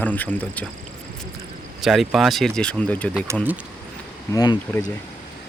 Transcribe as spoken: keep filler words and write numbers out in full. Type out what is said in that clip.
সৌন্দর্য, চারিপাশের যে সৌন্দর্য দেখুন, মন ভরে যায়।